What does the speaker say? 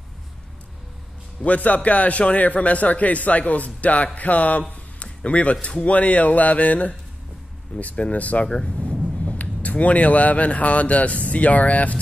What's up, guys? Sean here from srkcycles.com, and we have a 2011, let me spin this sucker, 2011 Honda CRF